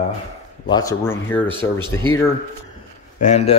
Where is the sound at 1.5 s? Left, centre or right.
Centre.